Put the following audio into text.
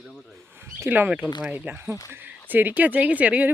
Kilometre ഒന്നും ആയില്ല. ശരിക്കും അച്ചായിക്ക് ചെറിയൊരു.